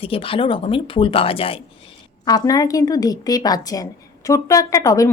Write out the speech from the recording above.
থেকে ভালো রকমের ফুল পাওয়া যায়। আপনারা কিন্তু দেখতেই পাচ্ছেন ছোট্ট একটা টবের।